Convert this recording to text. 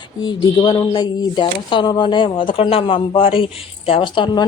ఈ దిగువనున్న ఈ దేవస్థానంలోనే మోదకొండమ్మ అమ్మవారి దేవస్థానంలో.